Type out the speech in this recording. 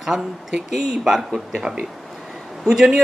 থেকেই বার করতে হবে। পূজনীয়।